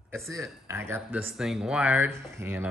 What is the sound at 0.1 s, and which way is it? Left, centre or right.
Speech, centre.